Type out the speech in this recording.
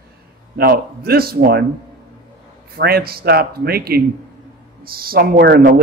Now, this one, France stopped making somewhere in the